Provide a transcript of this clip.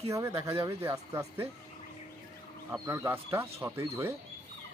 কী হবে, দেখা যাবে যে আস্তে আস্তে আপনার গাছটা সতেজ হয়ে।